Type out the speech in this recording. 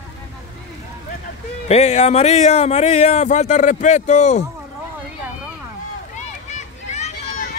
Amarilla, amarilla, falta de respeto. Rojo, rojo, diga, roja.